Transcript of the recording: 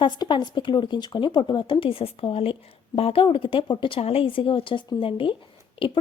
First పనసపిక్కలు ఉడికించుకొని పొట్టు మొత్తం తీసేసుకోవాలి. బాగా ఉడికితే పొట్టు చాలా ఈజీగా వచ్చేస్తుందండి. ఇప్పుడు